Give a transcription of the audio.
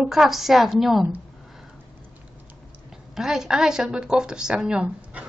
Рука вся в нем. Ай, ай, сейчас будет кофта вся в нем.